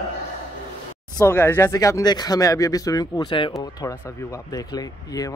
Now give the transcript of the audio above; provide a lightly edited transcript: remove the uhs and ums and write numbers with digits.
So guys, जैसे कि आपने देखा मैं अभी अभी स्विमिंग पूल से, वो थोड़ा सा व्यू आप देख लें, ये।